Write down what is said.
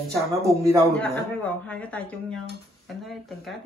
Sao nó bung đi đâu được nữa? Dạ, anh phải bầu hai cái tay chung nhau. Em thấy từng cái.